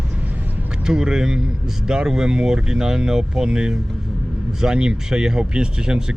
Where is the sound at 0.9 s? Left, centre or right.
Centre.